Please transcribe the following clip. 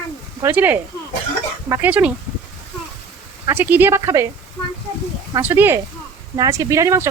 ঘরে ছিলে? ভাত খেয়েছো নি? আজকে কি দিয়ে ভাত খাবে? মাংস দিয়ে। মাংস দিয়ে? না, আজকে বিরিয়ানি মাংস।